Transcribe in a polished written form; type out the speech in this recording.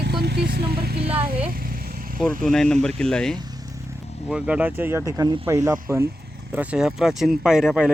29 number किल्ला आहे. 429 number किल्ला आहे. व गडाच्या या ठिकाणी पहिला आपण तर अशा ह्या प्राचीन पायऱ्या पाहायला.